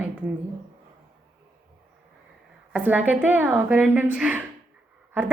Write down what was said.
అవుతుంది. అసలు నాకైతే ఒక 2 నిమిషాలు అర్థం.